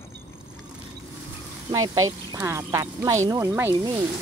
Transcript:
ไม่ไปผ่าตัดไม่นู่นไม่นี่